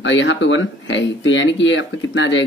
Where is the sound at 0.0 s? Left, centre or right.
Left.